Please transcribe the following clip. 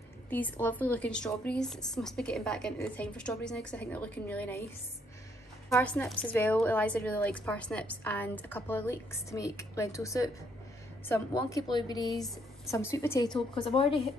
These lovely looking strawberries. This must be getting back into the time for strawberries now because I think they're looking really nice. Parsnips as well. Eliza really likes parsnips, and a couple of leeks to make lentil soup. Some wonky blueberries, some sweet potato because I've already